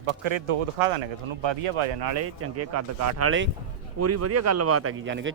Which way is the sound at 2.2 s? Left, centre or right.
Right.